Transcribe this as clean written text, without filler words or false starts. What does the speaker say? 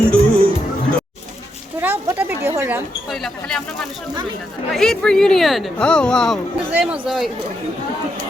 তোরা ওটা ভিডিও করলাম। Eid reunion. Oh wow. যে মজা হইব।